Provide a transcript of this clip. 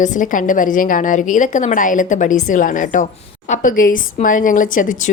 കണ്ട് പരിചയം കാണുമായിരിക്കും. ഇതൊക്കെ നമ്മുടെ അയലത്തെ ബഡീസുകളാണ് കേട്ടോ. അപ്പോൾ ഗെയ്സ്, മഴ ഞങ്ങൾ ചതിച്ചു.